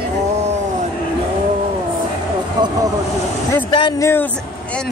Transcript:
Oh no. There's bad news in.